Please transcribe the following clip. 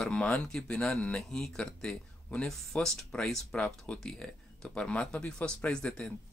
फरमान के बिना नहीं करते, उन्हें फर्स्ट प्राइज प्राप्त होती है। तो परमात्मा भी फर्स्ट प्राइज देते हैं।